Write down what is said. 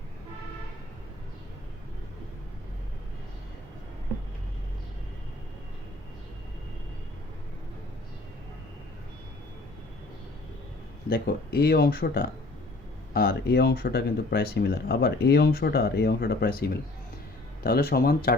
দেখো এই অংশটা আর এই অংশটা কিন্তু প্রায় সিমিলার, আবার এই অংশটা আর এই অংশটা প্রায় সিমিলার, তাহলে সমান 4।